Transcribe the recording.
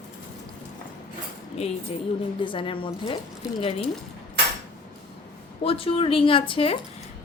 এই যে ইউনিক ডিজাইনের মধ্যে ফিঙ্গারিং, প্রচুর রিং আছে।